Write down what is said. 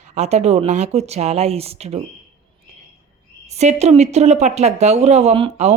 అతడు నాకు చాలా ఇష్టడు. శత్రుమిత్రుల పట్ల గౌరవం,